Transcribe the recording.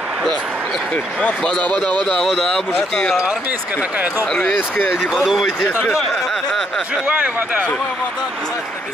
Да. Вода, вода, вода, вода, мужики. Это армейская такая добрая. Армейская, не подумайте. Живая вода. Живая вода обязательно.